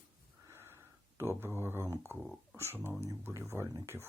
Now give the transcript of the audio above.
Доброго ранку, шановні вболівальники.